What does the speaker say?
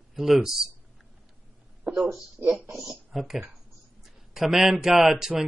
Loose. Loose, yes. Okay. Command God to